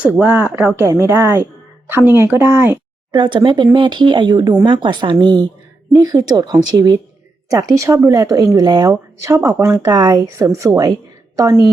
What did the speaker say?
สึกว่าเราแก่ไม่ได้ ทำยังไงก็ได้ เราจะไม่เป็นแม่ที่อายุดูมากกว่าสามี นี่คือโจทย์ของชีวิต จากที่ชอบดูแลตัวเองอยู่แล้ว ชอบออกกำลังกาย เสริมสวย ตอนนี้